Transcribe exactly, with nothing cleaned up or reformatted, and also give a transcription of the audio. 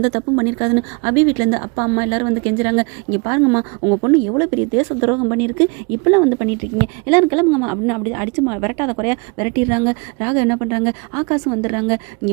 எந்த தப்பும் பண்ணியிருக்காதுன்னு அபி வீட்டிலேருந்து அப்பா அம்மா எல்லாரும் வந்து கெஞ்சுறாங்க. இங்கே பாருங்கம்மா, உங்கள் பொண்ணு எவ்வளோ பெரிய தேச துரோகம் பண்ணியிருக்கு, இப்பெல்லாம் வந்து பண்ணிட்டு இருக்கீங்க, எல்லாரும் கிளம்புங்கம்மா அப்படின்னு அப்படி அடிச்சு விரட்டாத குறையா விரட்டிடுறாங்க. ராகவ் என்ன பண்ணுறாங்க, ஆகாசம் வந்துடுறாங்க. இங்கே.